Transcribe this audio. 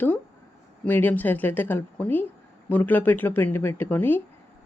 Medium సైజులో అయితే కలుపుకొని మురుకుల పీటలో పిండి పెట్టుకొని.